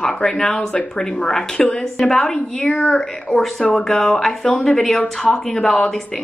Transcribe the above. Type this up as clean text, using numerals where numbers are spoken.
Talk right now is like pretty miraculous. And about a year or so ago, I filmed a video talking about all these things.